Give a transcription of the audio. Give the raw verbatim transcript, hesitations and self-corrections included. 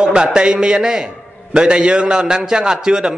ដតីមានទេ ដោយតែយើងនៅហ្នឹងចឹង អត់ជឿតែ។